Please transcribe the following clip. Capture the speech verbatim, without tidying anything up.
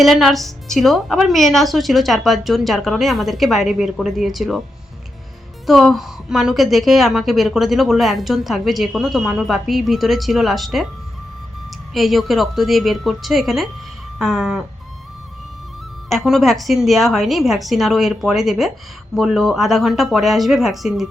ছেলে নার্স ছিল, আবার মেয়ে নার্সও ছিল চার পাঁচজন, যার কারণে আমাদেরকে বাইরে বের করে দিয়েছিল। তো মানুকে দেখে আমাকে বের করে দিল, বললো একজন থাকবে যে কোনো। তো মানুর বাপি ভিতরে ছিল লাস্টে। এই যে ওকে রক্ত দিয়ে বের করছে এখানে। এখনও ভ্যাকসিন দেওয়া হয়নি, ভ্যাকসিন আরও এর পরে দেবে, বললো আধা ঘন্টা পরে আসবে ভ্যাকসিন দিতে।